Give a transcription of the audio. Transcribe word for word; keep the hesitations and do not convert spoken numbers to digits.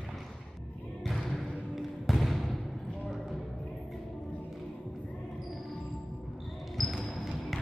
Four.